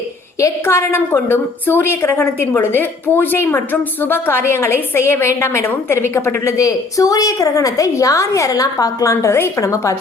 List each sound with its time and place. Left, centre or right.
0.3 s a woman's voice: left
6.7 s a woman's voice: left